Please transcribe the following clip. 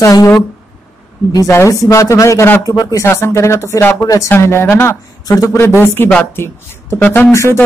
सहयोग भी जाहिर सी बात है भाई, अगर आपके ऊपर कोई शासन करेगा तो फिर आपको भी अच्छा नहीं लगेगा ना, फिर तो पूरे देश की बात थी। तो प्रथम विश्व युद्ध।